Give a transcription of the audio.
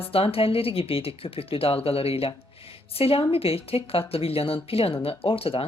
Dantelleri gibiydi köpüklü dalgalarıyla. Selami Bey tek katlı villanın planını ortadan